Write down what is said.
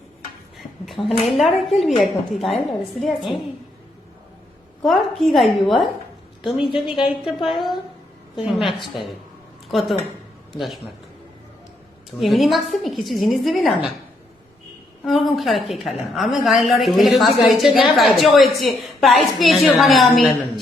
গানের লড়াই খেলবি এখন তুই? গানের লড়াই সিরিয়াস কর, কি গাইবি বল? তুমি যদি গাইতে পারো তুমি মার্কস পাবে। কত? 10 মার্ক। এমনি মার্কস দিবি? কিছু জিনিস দিবি না? না। ওরকম খেলা কে খেলে? আমি গানের লড়াই খেলে তুমি যদি ফার্স্ট হয়েছি, গাইতে না প্রাইজও হয়েছে, প্রাইজ পেয়েছি ওখানে আমি। না, না, না।